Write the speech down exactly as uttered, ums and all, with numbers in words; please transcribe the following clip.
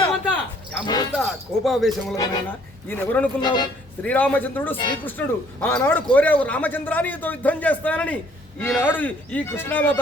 జాంబవంత, కోపావేశములైనా ఈయన ఎవరనుకున్నావు? శ్రీరామచంద్రుడు, శ్రీకృష్ణుడు. ఆనాడు కోరావు రామచంద్రానితో యుద్ధం చేస్తానని. ఈనాడు ఈ కృష్ణావతారం.